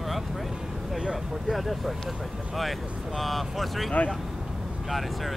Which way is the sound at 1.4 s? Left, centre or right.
Centre.